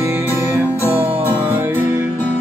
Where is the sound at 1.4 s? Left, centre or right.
Right.